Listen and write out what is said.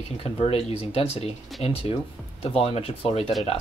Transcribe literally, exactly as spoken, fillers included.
We can convert it using density into the volumetric flow rate that it asks.